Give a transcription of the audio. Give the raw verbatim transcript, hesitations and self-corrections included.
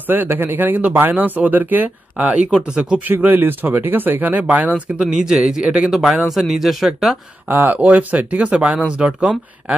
দেখেন এখানে কিন্তু বাইন্যান্স ওদেরকে ই করতেছে, খুব শীঘ্রই লিস্ট হবে, ঠিক আছে। এখানে বাইন্যান্স কিন্তু নিজে, এটা কিন্তু বাইন্যান্সের নিজস্ব একটা ওয়েবসাইট, ঠিক আছে, Binance dot com.